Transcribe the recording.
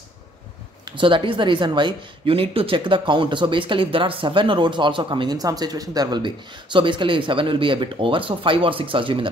So that is the reason why you need to check the count. So basically if there are 7 roads also coming, in some situation there will be. So basically 7 will be a bit over. So 5 or 6 assuming that.